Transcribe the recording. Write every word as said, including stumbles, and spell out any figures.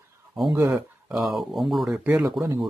அவங்க அவங்களுடைய பேரில் கூட நீங்கள்.